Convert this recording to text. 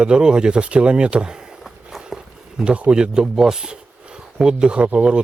Дорога где-то с километр доходит до баз отдыха, поворот.